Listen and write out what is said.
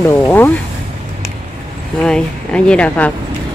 Đũa. Rồi, A Di Đà Phật.